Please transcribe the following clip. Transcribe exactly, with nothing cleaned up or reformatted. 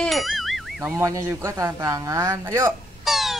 Namanya juga tantangan. Ayo.